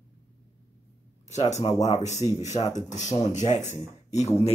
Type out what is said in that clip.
Shout out to my wide receiver. Shout out to DeSean Jackson, Eagle Nation.